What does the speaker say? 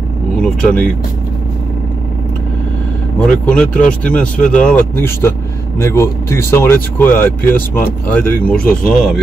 U novčaniku. Ma rekao, ne trebaš ti meni sve davat ništa, nego ti samo reci koja je pjesma, ajde vidim, možda znam.